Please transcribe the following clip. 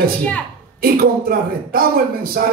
Y contrarrestamos el mensaje.